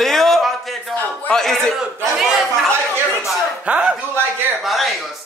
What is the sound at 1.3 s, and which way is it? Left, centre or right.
Speech, centre.